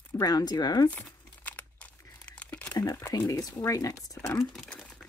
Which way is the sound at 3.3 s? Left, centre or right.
Left.